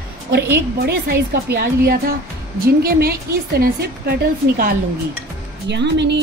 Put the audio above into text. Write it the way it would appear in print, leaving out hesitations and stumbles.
और एक बड़े साइज़ का प्याज लिया था, जिनके मैं इस तरह से पेटल्स निकाल लूँगी। यहाँ मैंने